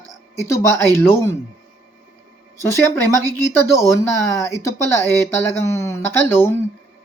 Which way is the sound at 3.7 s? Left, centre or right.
Centre.